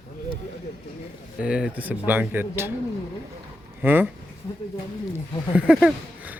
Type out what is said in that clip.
এ হইতেছে ব্ল্যাঙ্কেট। হ্যাঁ।